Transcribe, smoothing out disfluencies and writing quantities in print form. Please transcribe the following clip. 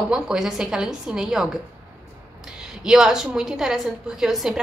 Alguma coisa, eu sei que ela ensina yoga. E eu acho muito interessante porque eu sempre